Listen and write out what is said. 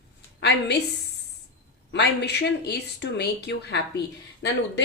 My mission is to make you happy. ನನ್ನ ಉದ್ದೇಶ.